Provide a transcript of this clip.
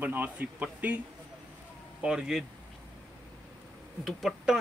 बनारसी पट्टी और ये दुपट्टा।